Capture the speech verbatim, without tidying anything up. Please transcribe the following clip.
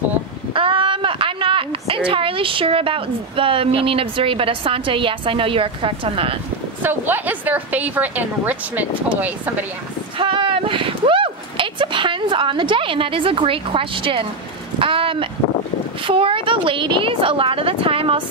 Um, I'm not entirely sure about the meaning of Zuri, but Asante, yes, I know you are correct on that. So what is their favorite enrichment toy, somebody asked? Um, woo! It depends on the day, and that is a great question. Um, for the ladies, a lot of the time I'll